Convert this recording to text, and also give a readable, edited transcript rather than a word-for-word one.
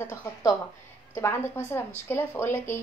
تتخطاها. تبقى عندك مثلا مشكلة فأقول لك إيه؟